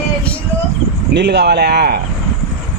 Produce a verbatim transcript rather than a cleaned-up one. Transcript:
నీళ్ళు కావాలా?